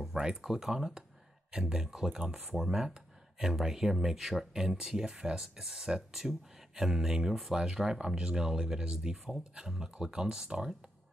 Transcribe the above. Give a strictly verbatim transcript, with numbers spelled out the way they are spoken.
Right click on it and then click on format, and right here make sure N T F S is set to, and name your flash drive. I'm just gonna leave it as default, and I'm gonna click on start.